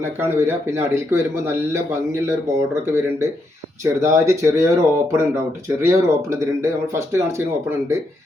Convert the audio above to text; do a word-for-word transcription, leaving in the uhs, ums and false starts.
നെക്കാണ് വരിക. പിന്നെ അടിയിലേക്ക് വരുമ്പോൾ നല്ല ഭംഗിയുള്ള ഒരു ബോർഡറൊക്കെ വരുന്നുണ്ട്. ചെറുതായിട്ട് ചെറിയൊരു ഓപ്പൺ ഉണ്ടാവും കേട്ടോ. ചെറിയൊരു ഓപ്പൺ ഇതിലുണ്ട്. നമ്മൾ ഫസ്റ്റ് കാണിച്ചതിന് ഓപ്പൺ ഉണ്ട്.